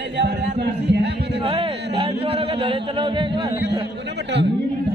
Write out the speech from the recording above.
ओए, डांस वालों के धरे चलोगे एक बार।